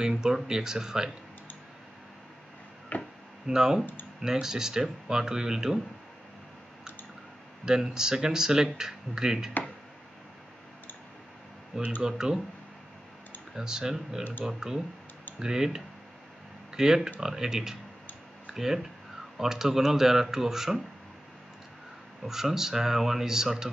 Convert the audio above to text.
Import DXF file. Now next step, what we will do, then second select grid. We'll go to cancel, we'll go to grid, create or edit, create orthogonal. There are two options. One is orthogonal.